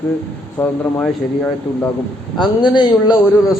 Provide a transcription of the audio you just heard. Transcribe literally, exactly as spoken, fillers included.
സ്വതന്ത്രമായ ശരീഅത്തുണ്ടാകും. അങ്ങനെയുള്ള ഒരു.